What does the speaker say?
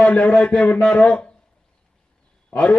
వాళ్ళు ఎవరైతే ఉన్నారో.